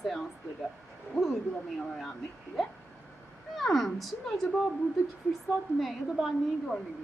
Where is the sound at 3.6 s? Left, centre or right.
Centre.